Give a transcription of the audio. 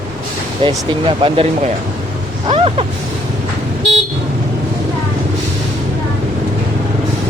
Testing na, paandarin mo kaya. Ah!